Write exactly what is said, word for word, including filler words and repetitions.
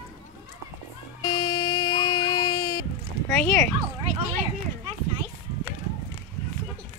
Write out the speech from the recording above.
Right here. Oh, right there. Oh, right here. That's nice. Sweet.